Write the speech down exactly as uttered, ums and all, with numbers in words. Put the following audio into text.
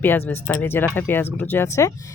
পেঁয়াজ বেরেস্তা, ভেজে রাখা পেঁয়াজগুলো যে আছে।